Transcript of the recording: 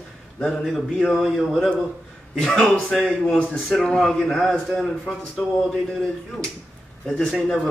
Let a nigga beat on you or whatever. You know what I'm saying? You want to sit around getting high, standing in front of the store all day, nigga, that's you. That just ain't never.